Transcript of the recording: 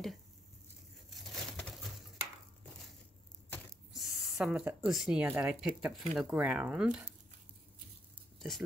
Some of the usnea that I picked up from the ground. This